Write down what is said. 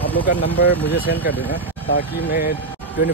आप लोग का नंबर मुझे सेंड कर देना, ताकि मैं 24